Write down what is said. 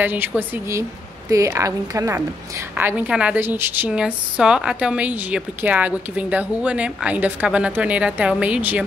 A gente conseguir ter água encanada. A água encanada a gente tinha só até o meio-dia, porque a água que vem da rua, né, ainda ficava na torneira até o meio-dia.